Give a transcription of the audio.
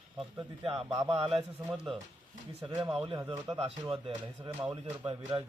फक्त तिथे बाबा आलाय असं समजलं की सगळे माऊली हजर होतात आशीर्वाद द्यायला. हे सगळे माऊलीच्या रूपाने विराज.